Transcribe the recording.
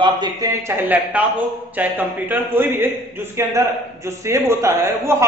आप देखते हैं चाहे लैपटॉप हो चाहे कंप्यूटर कोई भी है, जो उसके अंदर जो सेव होता है वो।